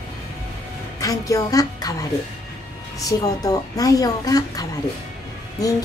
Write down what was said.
環境が変わる、仕事内容が変わる、人